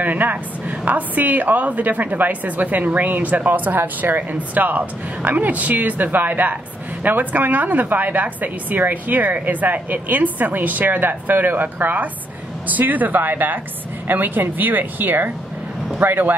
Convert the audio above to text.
To next, I'll see all of the different devices within range that also have SHAREit installed. I'm going to choose the Vibe X. Now what's going on in the Vibe X that you see right here is that it instantly shared that photo across to the Vibe X, and we can view it here right away.